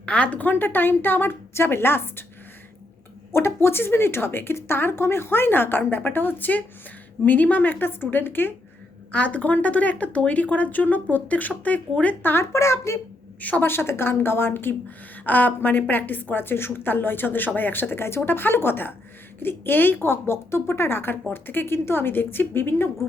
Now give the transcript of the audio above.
আধ ঘন্টা টাইমটা আমার যাবে লাস্ট, ওটা 25 মিনিট হবে, কিন্তু তার কমে হয় না। কারণ ব্যাপারটা হচ্ছে মিনিমাম একটা স্টুডেন্টকে আধ ঘন্টা ধরে একটা তৈরি করার জন্য প্রত্যেক সপ্তাহে করে তারপরে আপনি সবার সাথে গান গাওয়ান কি মানে প্র্যাকটিস করাচ্ছেন, সুর তাল লয় ছন্দে সবাই একসাথে গাইছে, ওটা ভালো কথা। কিন্তু এই বক্তব্যটা রাখার পর থেকে কিন্তু আমি দেখছি বিভিন্ন গ্রুপ।